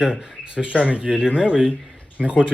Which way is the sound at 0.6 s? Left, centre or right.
Right.